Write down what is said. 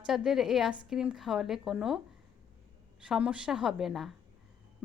বাচ্চাদের এই আইসক্রিম খাওয়ালে কোনো সমস্যা হবে না।